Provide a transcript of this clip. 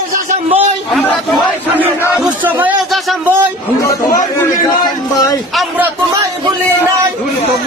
জাসাম ভাই, দুঃসময়ে জাসাম ভাই, আমরা তোমায় ভুলি নাই।